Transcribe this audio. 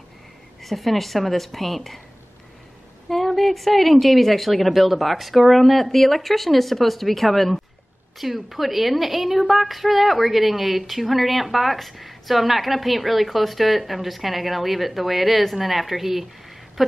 is to finish some of this paint. It'll be exciting. Jamie's actually gonna build a box to go around that. The electrician is supposed to be coming to put in a new box for that. We're getting a 200 amp box, so I'm not gonna paint really close to it. I'm just kind of gonna leave it the way it is, and then after he puts